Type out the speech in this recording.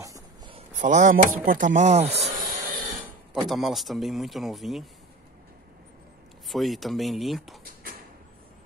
Falar, ah, mostra o porta-malas. Porta-malas também muito novinho. Foi também limpo.